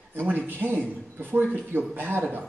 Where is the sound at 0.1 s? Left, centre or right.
Right.